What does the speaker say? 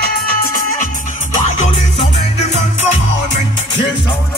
Why you disobey the first commandment? Kill sound.